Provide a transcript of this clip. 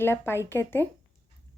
ఇలా పైకైతే.